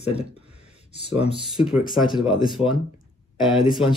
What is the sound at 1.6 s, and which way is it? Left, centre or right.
Speech, centre.